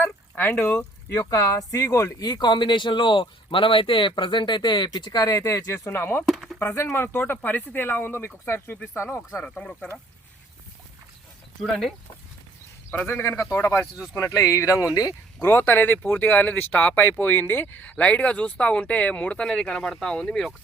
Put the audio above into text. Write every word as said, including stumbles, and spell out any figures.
And ఈ యొక్క see gold ఈ కాంబినేషన్ లో మనమైతే ప్రజెంట్ అయితే పిచికారీ అయితే చేస్తున్నాము. ప్రజెంట్ మన తోట పరిస్థితి ఎలా ఉందో మీకు ఒకసారి చూపిస్తాను. ఒకసారి తమ్ముడు, ఒకసారి చూడండి. ప్రజెంట్ కనుక తోట పరిస్థితి చూసుకున్నట్లే ఈ విధంగా ఉంది. గ్రోత్ అనేది పూర్తిగా అనేది స్టాప్ అయిపోయింది. లైట్ గా చూస్తా ఉంటే ముడత అనేది కనబడతా ఉంది. మీరు ఒకసారి.